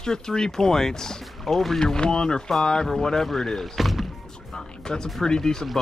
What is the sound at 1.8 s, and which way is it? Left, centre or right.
Speech, centre.